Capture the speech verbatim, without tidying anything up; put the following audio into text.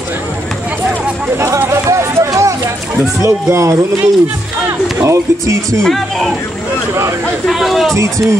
The float guard on the move. Off the T two. T two.